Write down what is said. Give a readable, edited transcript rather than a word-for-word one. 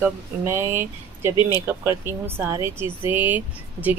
मैं जब भी मेकअप करती हूँ सारे चीज़ें।